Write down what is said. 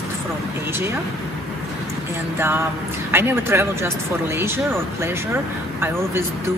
From Asia. And I never travel just for leisure or pleasure. I always do.